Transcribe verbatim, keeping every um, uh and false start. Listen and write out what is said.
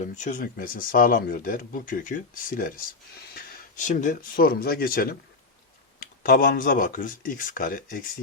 Çözüm kümesini sağlamıyor der. Bu kökü sileriz. Şimdi sorumuza geçelim. Tabanımıza bakıyoruz. X kare eksi.